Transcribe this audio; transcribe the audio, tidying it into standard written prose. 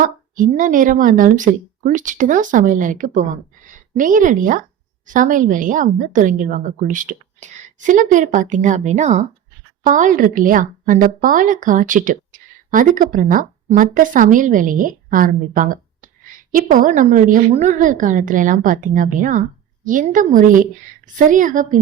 என்ன நேரமாக இருந்தாலும் சரி, குளிச்சுட்டு தான் சமையல் அறைக்கு போவாங்க. நேரடியாக சமையல் வேலையை அவங்க தொடங்கிடுவாங்க குளிச்சுட்டு. சில பேர் பார்த்தீங்க அப்படின்னா பால் இருக்கு இல்லையா, அந்த பாலை காய்ச்சிட்டு அதுக்கப்புறம் தான் மற்ற சமையல் வேலையே ஆரம்பிப்பாங்க. இப்போ நம்மளுடைய முன்னோர்கள் காலத்துல எல்லாம் பார்த்தீங்க அப்படின்னா எந்த முறையை சரியாக